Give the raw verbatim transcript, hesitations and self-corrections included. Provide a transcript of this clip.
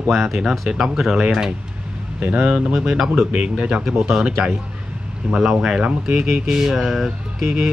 Qua thì nó sẽ đóng cái rờ le này thì nó, nó mới mới đóng được điện để cho cái motor nó chạy. Nhưng mà lâu ngày lắm cái cái cái cái cái, cái.